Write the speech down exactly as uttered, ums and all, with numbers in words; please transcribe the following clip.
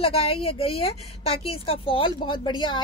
लगाई गई है ताकि इसका फॉल बहुत बढ़िया आए।